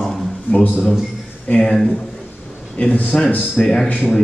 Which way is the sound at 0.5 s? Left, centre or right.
Left.